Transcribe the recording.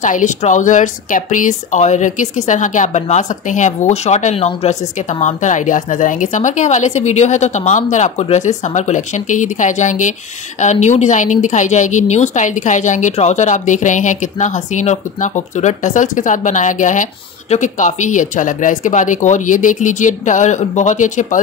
Stylish trousers, capris और किस किस तरह के आप बनवा सकते हैं, वो short and long dresses के तमाम तर आइडियाज़ नजर आएंगे। समर के हवाले से वीडियो है तो तमाम तर आपको dresses summer collection के ही दिखाए जाएंगे, न्यू डिज़ाइनिंग दिखाई जाएगी, न्यू स्टाइल दिखाए जाएंगे। ट्राउज़र आप देख रहे हैं कितना हसीन और कितना खूबसूरत टसल्स के साथ बनाया गया है, जो कि काफ़ी ही अच्छा लग रहा है। इसके बाद एक और ये देख लीजिए, बहुत ही अच्छे।